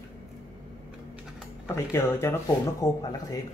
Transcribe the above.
Có thể chờ cho nó cồn nó khô, hoặc là có thể.